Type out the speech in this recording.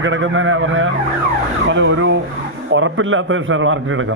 കിടക്കുന്നതിനെ പറഞ്ഞാൽ പോലെ ഒരു ഉറപ്പില്ലാത്ത ഷെയർ മാർക്കറ്റ് കിടക്കുന്നത്.